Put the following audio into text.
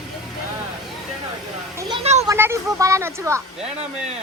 இல்லைன்னா உன் பொண்டாட்டி பூ பாலான்னு வச்சிருவா. வேணாமே.